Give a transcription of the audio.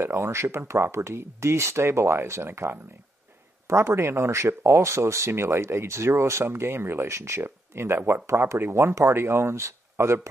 That ownership and property destabilize an economy. Property and ownership also simulate a zero-sum game relationship in that what property one party owns, other